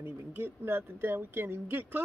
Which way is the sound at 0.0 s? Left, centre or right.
Right.